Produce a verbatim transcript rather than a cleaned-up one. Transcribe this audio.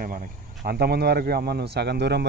మనకి. అంతకుముందు వరకు అమ్మ నువ్వు సగం దూరం.